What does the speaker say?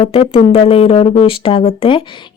ತಿಂದಲೇ ಇರೋರಿಗೂ ಇಷ್ಟ ಆಗುತ್ತೆ.